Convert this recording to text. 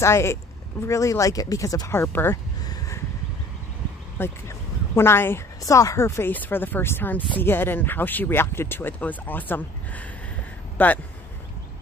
I really like it because of Harper. Like, when I saw her face for the first time, see it and how she reacted to it, that was awesome. But